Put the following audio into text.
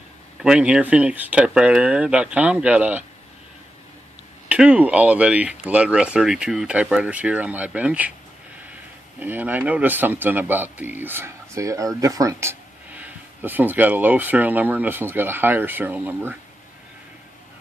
Dwayne here, PhoenixTypewriter.com. Got a two Olivetti Lettera 32 typewriters here on my bench. And I noticed something about these. They are different. This one's got a low serial number and this one's got a higher serial number.